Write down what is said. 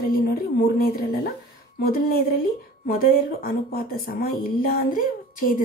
ನೋಡ್ರಿ, ಮೂರನೇದ್ರಲ್ಲ, ಮೊದಲನೇದ್ರಲ್ಲಿ ಮೊದಲೆರಡು ಅನುಪಾತ ಸಮ ಇಲ್ಲ ಅಂದರೆ ಛೇದ.